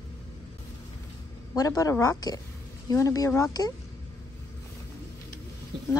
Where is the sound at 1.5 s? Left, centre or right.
Centre.